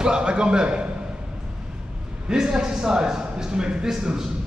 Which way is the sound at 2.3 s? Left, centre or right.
Centre.